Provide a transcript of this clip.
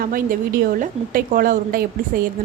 நம்ம இந்த வீடியோவில் முட்டை கோலா உருண்டை எப்படி செய்யறதுன்னு.